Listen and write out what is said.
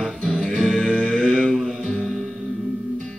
Рафаэла.